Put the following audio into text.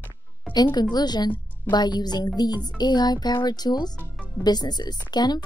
In conclusion, by using these AI-powered tools, businesses can